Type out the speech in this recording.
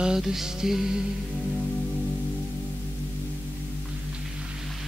Радости.